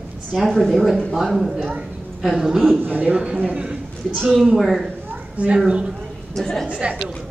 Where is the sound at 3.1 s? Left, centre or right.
Centre.